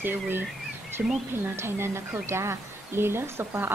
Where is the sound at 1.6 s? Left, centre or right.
Right.